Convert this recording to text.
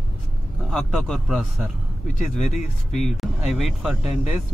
Octa-core processor, which is very speed. I wait for 10 days.